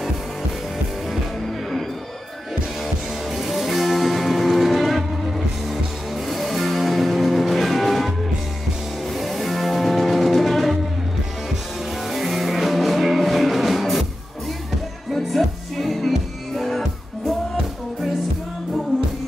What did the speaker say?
If that production, war is.